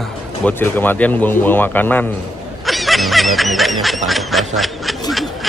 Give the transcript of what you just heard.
Bocil kematian buang-buang makanan. Nih, lihat mukanya ketangkep basah.